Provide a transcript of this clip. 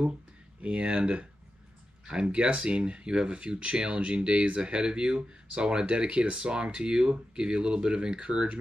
And I'm guessing you have a few challenging days ahead of you, so I want to dedicate a song to you, give you a little bit of encouragement.